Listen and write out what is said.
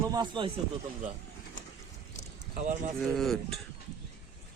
মাছ পাইছো তো তোমরা, খাবার মাছ। গুড।